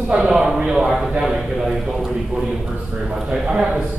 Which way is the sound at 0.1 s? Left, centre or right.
Centre.